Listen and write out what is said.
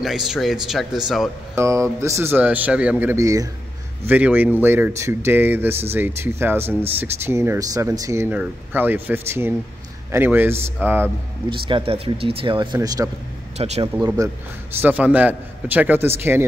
Nice trades, check this out. So this is a Chevy I'm going to be videoing later today. This is a 2016 or 17 or probably a 15. Anyways, we just got that through detail. I finished up touching up a little bit stuff on that. But check out this Canyon.